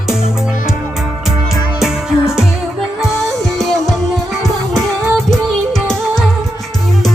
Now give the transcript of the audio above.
หากมีเวลามาเยี่ยมบ้านนาบ้างนะพี่นะ